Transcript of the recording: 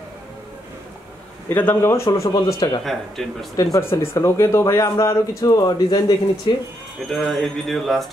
এটার দাম কেমন? 1650 টাকা। হ্যাঁ, 10%। 10% ডিসকাউন্ট। ওকে, তো ভাইয়া আমরা আরো কিছু ডিজাইন দেখে নিচ্ছি। এটা এই ভিডিও লাস্ট।